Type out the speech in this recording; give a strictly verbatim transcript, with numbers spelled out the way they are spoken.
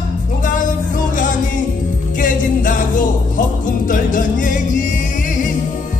조강은 조강이 깨진다고 허풍 떨던 얘기.